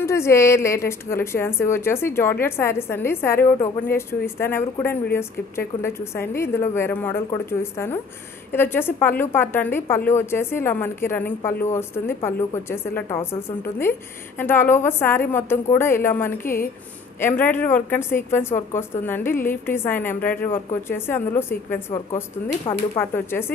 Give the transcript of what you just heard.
J latest collections. ఇవి వచ్చేసి georgette saris అండి. శారీ ఒకటి ఓపెన్ చేసి చూపిస్తాను, ఎవరు కూడా వీడియో స్కిప్ చేయకుండా చూసేయండి. ఇందులో వేరే మోడల్ కూడా చూపిస్తాను. ఇది వచ్చేసి పళ్ళు పార్ట్ అండి. పళ్ళు వచ్చేసి ఇలా మనకి రన్నింగ్ పళ్ళు వస్తుంది. పళ్ళుకి వచ్చేసి ఇలా టాసల్స్ ఉంటుంది. And all over sari మొత్తం కూడా ఇలా మనకి embroidery work and sequence work వస్తుందండి. Leaf design embroidery work వచ్చేసి అందులో సీక్వెన్స్ వర్క్ వస్తుంది. పళ్ళు పార్ట్ వచ్చేసి.